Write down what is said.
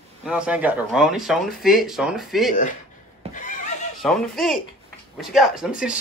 You know what I'm saying? Got the Roni, show 'em the fit, show 'em the fit. Show 'em the fit. What you got? Let me see the